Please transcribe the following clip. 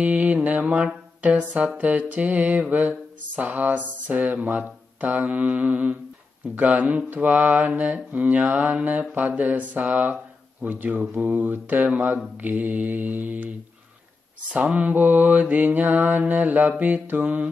මට්ඨ සත චේව සහස්ස මත්තං ගන්්වාන ඥාන පදසා උජුභූත මග්ගේ. සම්බෝධි ඥාන ලබිතුං.